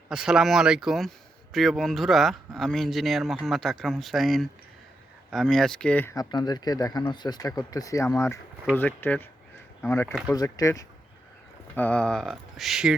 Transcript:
আসসালামু আলাইকুম প্রিয় বন্ধুরা, আমি ইঞ্জিনিয়ার মোহাম্মদ আকরাম হুসাইন। আমি আজকে আপনাদেরকে দেখানোর চেষ্টা করতেছি আমার একটা প্রজেক্টের।